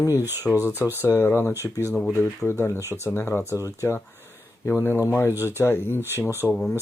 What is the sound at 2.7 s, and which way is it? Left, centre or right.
Speech, right.